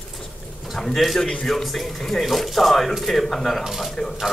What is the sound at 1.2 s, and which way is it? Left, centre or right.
Speech, centre.